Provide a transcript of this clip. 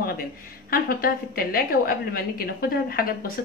واخدينها. هنحطها في التلاجة، وقبل ما نيجي ناخدها بحاجات بسيطة.